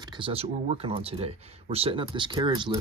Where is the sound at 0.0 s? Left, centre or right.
Centre.